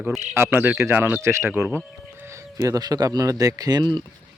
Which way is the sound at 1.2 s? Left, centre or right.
Right.